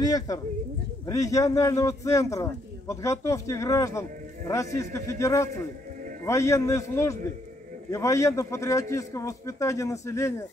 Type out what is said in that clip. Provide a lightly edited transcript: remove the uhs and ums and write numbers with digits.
Директор регионального центра подготовки граждан Российской Федерации к военной службе и военно-патриотического воспитания населения.